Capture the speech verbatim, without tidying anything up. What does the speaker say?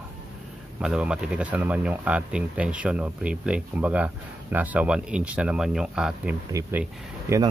Malamang matitigas na naman yung ating tension o free play. Kumbaga, nasa one inch na naman yung ating free play. Yan ang